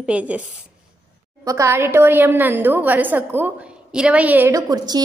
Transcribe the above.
Pages. ఒక auditorium నందు వరుసకు 27 కుర్చీలు.